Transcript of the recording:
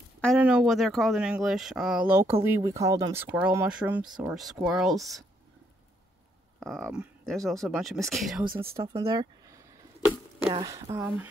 I don't know what they're called in English. Locally, we call them squirrel mushrooms or squirrels. There's also a bunch of mosquitoes and stuff in there. Yeah.